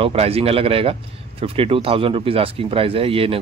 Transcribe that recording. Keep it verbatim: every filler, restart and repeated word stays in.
Pricing अलग रहेगा। Fifty two thousand rupees asking price है ये।